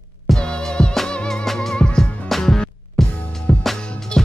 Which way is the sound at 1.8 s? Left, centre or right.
Centre.